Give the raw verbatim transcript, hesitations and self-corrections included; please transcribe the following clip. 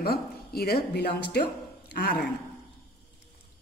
അപ്പം ഇത് belongs to R ആണ്.